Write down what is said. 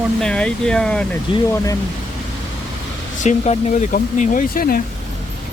ને આઈડિયા ને જીઓ ને એમ સિમ કાર્ડની બધી કંપની હોય છે ને.